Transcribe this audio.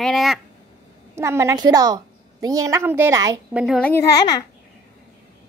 Này nè, mình đang sửa đồ, tự nhiên nó không chơi lại, bình thường là như thế mà.